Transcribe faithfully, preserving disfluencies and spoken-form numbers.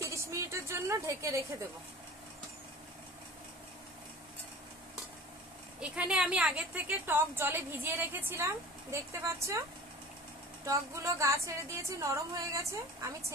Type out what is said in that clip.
তিরিশ মিনিটের জন্য ঢেকে রেখে দেব। এখানে আমি আগের থেকে টক জলে ভিজিয়ে রেখেছিলাম, দেখতে পাচ্ছ টকগুলো গা ছেড়ে দিয়েছে, নরম হয়ে গেছে। আমি।